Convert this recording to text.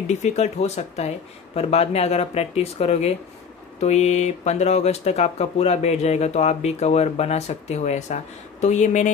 Difficult हो सकता है, पर बाद में अगर आप प्रैक्टिस करोगे तो ये 15 अगस्त तक आपका पूरा बैठ जाएगा, तो आप भी कवर बना सकते हो ऐसा। तो ये मैंने।